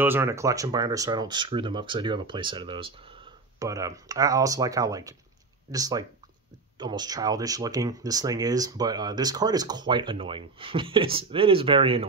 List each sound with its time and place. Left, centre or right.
0.0 s speech: centre